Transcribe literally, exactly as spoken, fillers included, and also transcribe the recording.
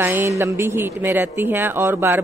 गायें लंबी हीट में रहती हैं और बार।